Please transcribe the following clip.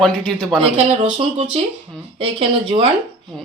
কোয়ান্টিটিতে বানাবে। এখানে রসুন কুচি, এইখানে জোয়ান।